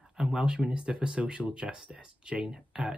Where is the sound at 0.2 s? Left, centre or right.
Centre.